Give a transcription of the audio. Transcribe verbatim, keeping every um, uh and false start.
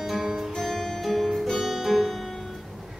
(no speech)